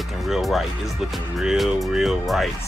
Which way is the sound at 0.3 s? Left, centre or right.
Centre.